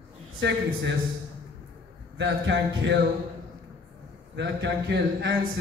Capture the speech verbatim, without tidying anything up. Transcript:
Sicknesses that can kill that can kill.